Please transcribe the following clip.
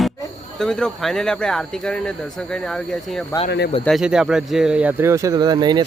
તો મિત્રો, ફાઇનલી આપણે આરતી કરીને દર્શન કરીને આવી ગયા છીએ અહીંયા બહાર અને બધા છે તે આપણા જે યાત્રીઓ છે તે બધા નહીને.